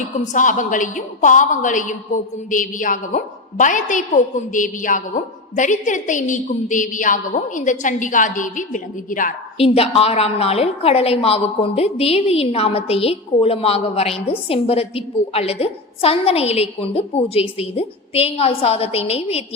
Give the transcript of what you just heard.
இருக்கும் சாபங்களையும் பாவங்களையும் போக்கும் தேவியாகவும், பயத்தை போக்கும் தேவியாகவும், தரித்திரத்தை நீக்கும் தேவியாகவும் இந்த சண்டிகா தேவி விளங்குகிறார். இந்த 6ஆம் நாளில் கடலை மாவு கொண்டு தேவியின் நாமத்தையே கோலமாக வரைந்து செம்பருத்தி பூ அல்லது சந்தன இலை கொண்டு பூஜை செய்து தேங்காய் சாதத்தை நைவேத்தியமாக.